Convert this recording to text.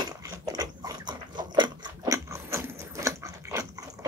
(no speech)